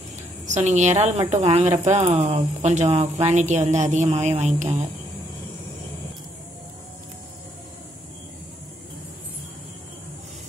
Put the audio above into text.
So நீங்கள் இறால் மட்டும் வாங்குறப்ப கொஞ்சம் குவான்டிட்டியை வந்து அதிகமாகவே வாங்கிக்கோங்க.